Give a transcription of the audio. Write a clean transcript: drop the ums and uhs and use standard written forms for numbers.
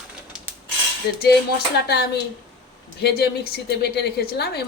যে মশলাটা আমি ভেজে মিক্সিতে বেটে রেখেছিলাম, এই